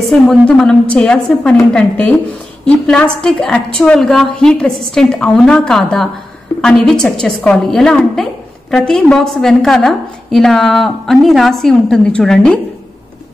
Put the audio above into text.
చేసే ముందు మనం చేయాల్సిన పని ఏంటంటే ఈ ప్లాస్టిక్ యాక్చువల్గా హీట్ రెసిస్టెంట్ అవునా కాదా అనేది చెక్ చేసుకోవాలి. ఎలా అంటే ప్రతి బాక్స్ వెనకాల ఇలా అన్ని రాసి ఉంటుంది చూడండి.